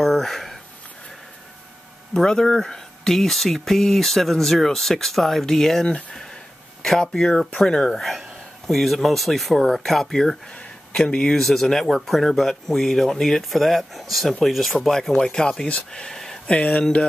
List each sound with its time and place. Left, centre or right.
0.0 s a sound: centre
2.1 s speech: centre
5.9 s speech: centre
15.0 s speech: centre
16.5 s speech: centre